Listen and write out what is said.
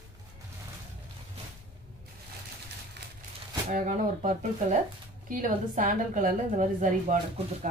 அழகான ஒரு purple colour, கீழே வந்து சாண்டல் கலரில் இந்த மாதிரி ஜரி பார்டர் கொடுத்துருக்காங்க.